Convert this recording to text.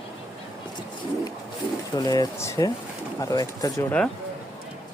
চলে যাচ্ছে আরও একটা জোড়া।